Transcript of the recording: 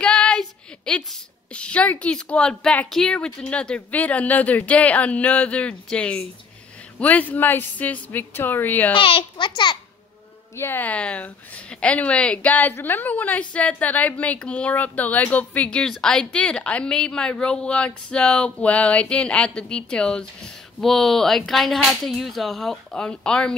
Guys, it's Sharky Squad back here with another vid, another day, another day. With my sis Victoria. Hey, what's up? Yeah. Anyway, guys, remember when I said that I'd make more of the Lego figures? I did. I made my Roblox self. Well, I didn't add the details. Well, I kind of had to use an army.